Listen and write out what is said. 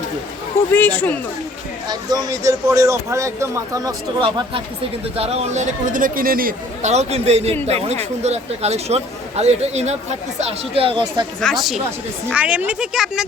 খুবই সুন্দর। একদম ঈদের পরের অফার, একদম মাথা নষ্ট করে অফার থাকতেছে কিন্তু। যারা অনলাইনে কোনোদিনও কিনে নিয়ে তারাও কিনবে এই নেটটা। অনেক সুন্দর একটা কালেকশন। আর এটা ইনার থাকতেছে 80 টাকা গজ থাকতেছে, মাত্র 80। 80 টাকা। আর এমনি থেকে আপনাদের।